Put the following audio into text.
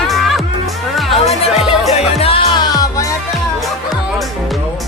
Ayan na! Bayad na!